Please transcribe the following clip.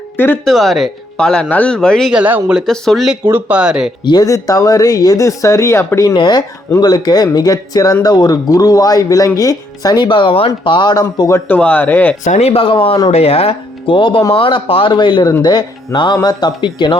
திருத்துவாரு. பல நல் வழிகளை உங்களுக்கு சொல்லி கொடுப்பாரு. எது தவறு எது சரி அப்படின்னு உங்களுக்கு மிகச்சிறந்த ஒரு குருவாய் விளங்கி சனி பகவான் பாடம் புகட்டுவாரு. சனி பகவானுடைய கோபமான பார்வையிலிருந்து நாம தப்பிக்கணும்.